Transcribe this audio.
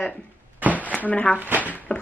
I'm gonna have the